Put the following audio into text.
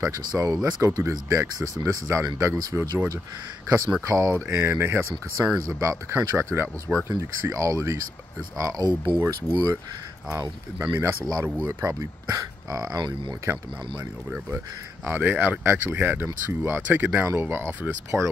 So let's go through this deck system. This is out in Douglasville, Georgia. Customer called and they had some concerns about the contractor that was working. You can see all of these old boards, wood. I mean, that's a lot of wood. Probably, I don't even want to count the amount of money over there, but they actually had them to take it down over off of this part.